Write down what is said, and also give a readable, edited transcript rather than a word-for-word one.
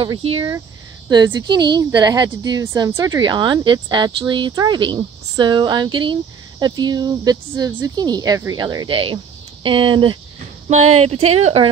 Over here, the zucchini that I had to do some surgery on, it's actually thriving. So I'm getting a few bits of zucchini every other day. And my potato, or